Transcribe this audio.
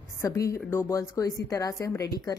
सभी dough balls को इसी तरह से हम रेडी कर।